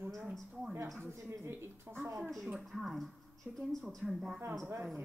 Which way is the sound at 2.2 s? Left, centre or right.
Centre.